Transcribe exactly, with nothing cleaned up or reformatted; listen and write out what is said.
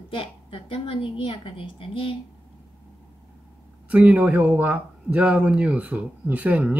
て、とっても賑やかでしたね。次の表はジャールニュースにせんに。